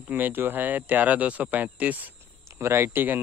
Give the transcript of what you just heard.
में जो है त्यारा 235 वैरायटी गन्ना।